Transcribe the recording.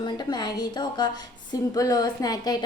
అంటే మ్యాగీతో ఒక simple snack item.